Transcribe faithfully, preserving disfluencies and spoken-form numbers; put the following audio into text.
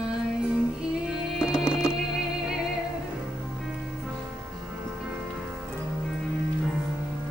Ear.